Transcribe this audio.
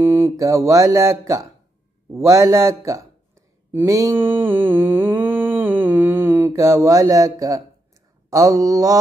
ওয়ালাকা, ওয়ালাকা, মিনকা ওয়ালাকা।